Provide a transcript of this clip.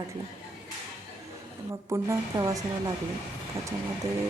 वाटलं. मग पुन्हा प्रवासाला लागले. त्याच्यामध्ये.